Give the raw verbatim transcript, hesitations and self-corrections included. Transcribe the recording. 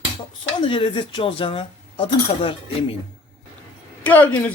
Son derece lezzetli olacağına adım kadar eminim. Gördüğünüz